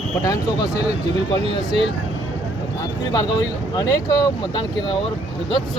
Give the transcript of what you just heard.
पठाण चौक असेल, जेबील कॉलनी असेल, भातकुली मार्गावरील अनेक मतदान केंद्रावर भरगच्च.